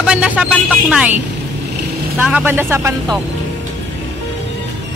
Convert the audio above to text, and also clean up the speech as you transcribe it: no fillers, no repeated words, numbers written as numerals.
Banda sa Pantok, Nay? Saan ka banda sa Pantok?